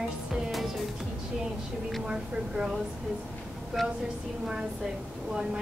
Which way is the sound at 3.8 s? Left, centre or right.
Centre.